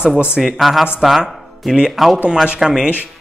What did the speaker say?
Você arrastar, ele automaticamente